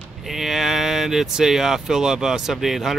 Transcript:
And it's a fill of 7,800.